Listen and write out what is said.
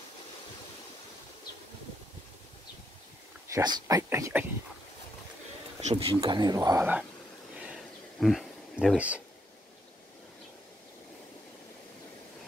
Щас. Ай, ай, ай. Щоб жінка не ругала. Дивись.